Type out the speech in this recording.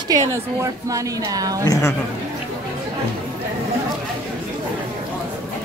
Can is worth money now.